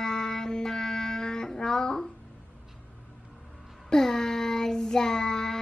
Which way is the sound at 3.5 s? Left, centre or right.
Centre.